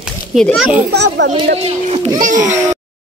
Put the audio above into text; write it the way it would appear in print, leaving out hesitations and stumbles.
ये देखें।